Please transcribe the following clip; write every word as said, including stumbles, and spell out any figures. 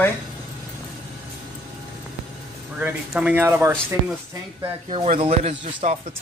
We're gonna be coming out of our stainless tank back here where the lid is just off the top.